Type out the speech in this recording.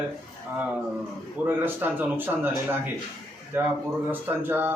पूरग्रस्तांचं नुकसान झालेलं आहे, त्या पूरग्रस्तांच्या.